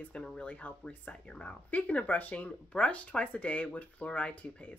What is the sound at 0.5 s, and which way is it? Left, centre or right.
Speech, left.